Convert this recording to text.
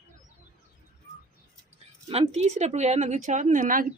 మనం తీసేటప్పుడు ఏమన్నా చాలు నాకు.